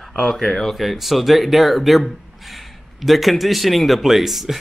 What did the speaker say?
Okay. So they're conditioning the place.